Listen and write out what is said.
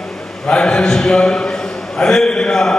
రాజ్యలక్ష్మి గారు, అదేవిధంగా.